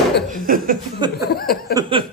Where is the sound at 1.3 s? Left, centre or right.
Left.